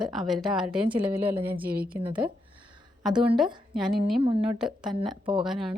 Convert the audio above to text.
അവരുടെ ആരുടെയും ചിലവിലുമല്ല ഞാൻ ജീവിക്കുന്നത്. അതുകൊണ്ട് ഞാൻ ഇനിയും മുന്നോട്ട് തന്നെ പോകാനാണ്.